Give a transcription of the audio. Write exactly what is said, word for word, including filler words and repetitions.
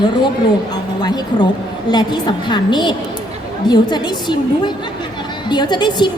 รวบรวมเอามาไว้ให้ครบ และที่สำคัญนี่ เดี๋ยวจะได้ชิมด้วย เดี๋ยวจะได้ชิม